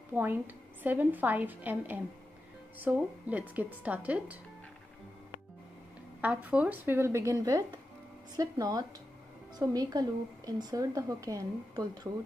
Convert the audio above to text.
0.75 mm. So let's get started. At first we will begin with slip knot. So make a loop, insert the hook end, pull through.